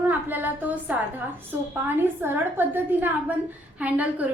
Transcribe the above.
आपल्याला तो साधा, सोपा आणि सरळ पद्धतीने आपण हँडल करू.